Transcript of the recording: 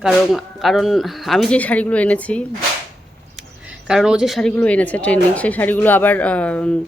কারণ আমি যে শাড়িগুলো এনেছি, কারণ ও যে শাড়িগুলো এনেছে ট্রেন্ডিং, সেই শাড়িগুলো আবার।